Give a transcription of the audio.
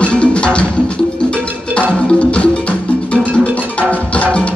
(no speech)